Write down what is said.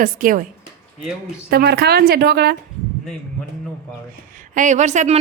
કહેવાય. એવું જ. તમારે ખાવાનું છે ઢોકળા? નહીં, મન નો ભાવે. હે, વરસાદમાં.